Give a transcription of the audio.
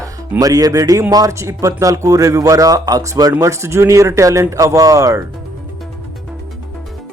ಮರೆಯಬೇಡಿ, ಮಾರ್ಚ್ 24 ರವಿವಾರ Oxford mutts junior talent award.